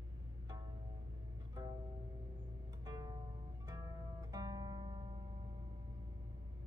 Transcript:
(no speech)